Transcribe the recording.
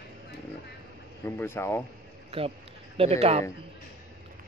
หลวงปู่เสา ครับ ได้ไปกราบ